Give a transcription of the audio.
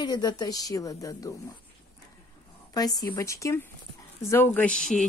Еле дотащила до дома. Спасибочки за угощение.